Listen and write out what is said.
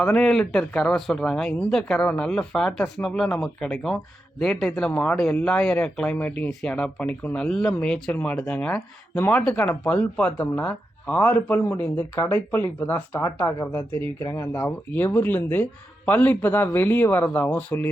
17 litre கறவை சொல்கிறாங்க. இந்த கறவை நல்ல ஃபேட்டஸ்னபிளாக நமக்கு கிடைக்கும். அதே டயத்தில் மாடு எல்லா ஏரியா கிளைமேட்டையும் ஈஸியாக அடாப்ட் பண்ணிக்கும். நல்ல மேய்ச்சல் மாடு தாங்க. இந்த மாட்டுக்கான பல் பார்த்தோம்னா 6 பல் முடிந்து கடைப்பல் இப்போ தான் ஸ்டார்ட் ஆகிறதா தெரிவிக்கிறாங்க. அந்த எவர்லேருந்து பல் இப்போ தான் வெளியே வரதாகவும் சொல்லி.